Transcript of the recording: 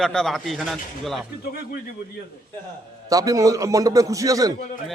একটা বাতি এখানে জ্বলা হলো। তা আপনি মণ্ডপটা খুশি আছেন? আমি।